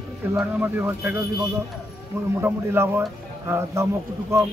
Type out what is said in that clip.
রাঙামাটি হয়, খাগড়াছড়ি বাজার মোটামুটি লাভ হয়, আর দামও একটু কম।